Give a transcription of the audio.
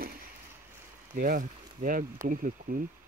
Sehr, sehr dunkles Grün.